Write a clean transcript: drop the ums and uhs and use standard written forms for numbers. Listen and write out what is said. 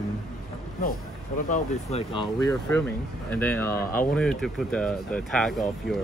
No. What about this? Like we are filming, and then I wanted to put the tag of your.